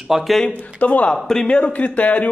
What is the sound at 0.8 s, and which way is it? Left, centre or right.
Speech, left.